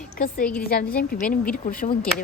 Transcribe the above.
Kasaya gideceğim, diyeceğim ki benim bir kuruşumu geri.